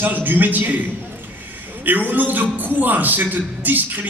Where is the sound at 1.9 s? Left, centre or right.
Right.